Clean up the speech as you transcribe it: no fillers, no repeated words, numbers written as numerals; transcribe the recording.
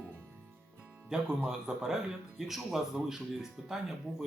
Дякуємо за перегляд. Якщо у вас залишились питання або ви